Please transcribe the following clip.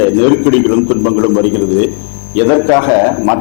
நெருக்கடிகளும் துன்பங்களும் வருகிறது? எதற்காக?